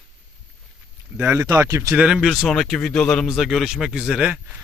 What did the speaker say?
Değerli takipçilerim, bir sonraki videolarımızda görüşmek üzere.